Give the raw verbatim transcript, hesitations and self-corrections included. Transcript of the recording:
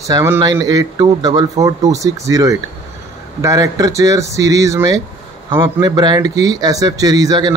Seven nine eight two double four two six zero eight. Director chair series में हम अपने brand की S F चेरीज़ा के।